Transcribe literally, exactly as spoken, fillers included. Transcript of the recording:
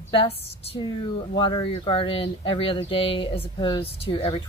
Best to water your garden every other day as opposed to every